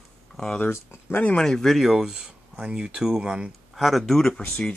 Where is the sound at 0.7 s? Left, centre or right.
Left.